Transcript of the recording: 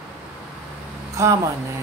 Common.